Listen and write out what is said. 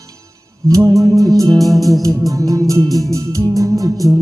വൈശാഖ.